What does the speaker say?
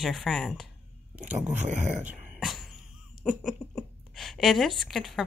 Your friend. It's not good for your health. It is good for.